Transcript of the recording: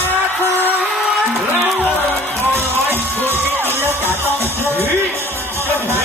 และ พอร้อย พูดจริงแล้วจะต้อง เฮ้ย